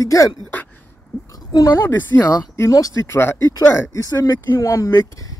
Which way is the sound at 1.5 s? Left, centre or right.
Left.